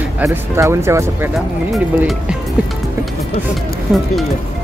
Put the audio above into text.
Ada setahun sewa sepeda, mending dibeli. Iya.